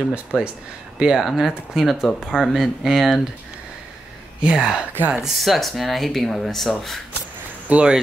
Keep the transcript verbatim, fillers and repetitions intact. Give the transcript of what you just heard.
Misplaced. But yeah, I'm gonna have to clean up the apartment and yeah, God, this sucks, man. I hate being by myself. Glory.